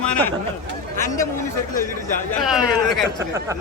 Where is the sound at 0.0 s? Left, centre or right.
Centre.